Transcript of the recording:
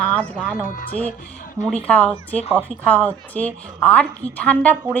নাচ গান হচ্ছে, মুড়ি খাওয়া হচ্ছে, কফি খাওয়া হচ্ছে। আর কি ঠান্ডা পড়ে।